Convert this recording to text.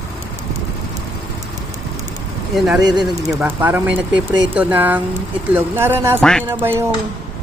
Yan, naririnig niyo ba? Parang may nagpiprito ng itlog. Naranasan niyo na ba yung